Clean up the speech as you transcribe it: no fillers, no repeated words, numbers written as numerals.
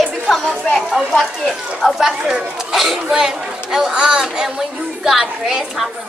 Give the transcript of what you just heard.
It become a record, and when you got grasshoppers.